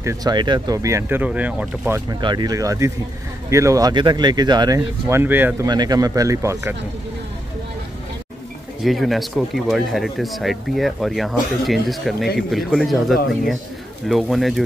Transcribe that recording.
Site है तो अभी एंटर हो रहे हैं। ऑटो पार्क में गाड़ी लगा दी थी, ये लोग आगे तक लेके जा रहे हैं, वन वे है तो मैंने कहा मैं पहले ही पार्क कर दूँ। ये यूनेस्को की world heritage site भी है और यहाँ पे चेंजेस करने की बिल्कुल इजाज़त नहीं है। लोगों ने जो